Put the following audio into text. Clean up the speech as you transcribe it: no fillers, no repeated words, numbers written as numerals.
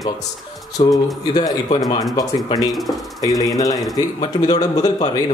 Box. So இதை இப்போ நம்ம அன்பாக்சிங் பண்ணி இதில் என்னெல்லாம் இருக்குது மற்றும் இதோட முதல் பார்வையை.